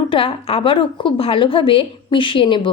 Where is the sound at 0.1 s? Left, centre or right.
Centre.